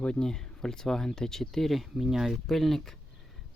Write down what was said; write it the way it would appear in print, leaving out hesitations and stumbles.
Сьогодні Volkswagen T4, міняю пильник.